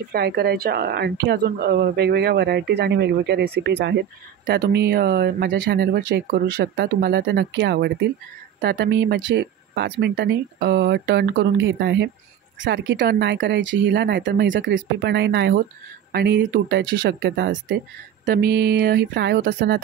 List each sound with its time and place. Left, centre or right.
0.1 s speech: right